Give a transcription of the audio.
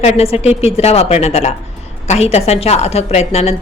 काढण्यासाठी पिंजरा वापरण्यात आला. काही तासांच्या अथक प्रयत्नानंतर.